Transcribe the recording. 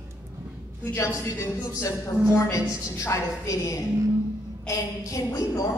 Who jumps through the hoops of performance to try to fit in. And can we normalize?